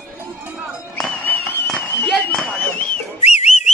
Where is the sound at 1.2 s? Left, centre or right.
Left.